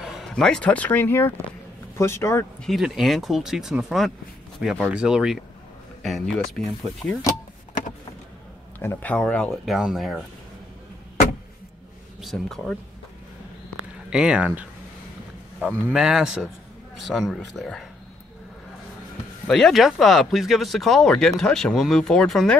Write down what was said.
Nice touchscreen here. Push start, heated and cooled seats in the front. We have auxiliary and USB input here. And a power outlet down there. SIM card. And a massive sunroof there. But yeah, Jeff, please give us a call or get in touch and we'll move forward from there.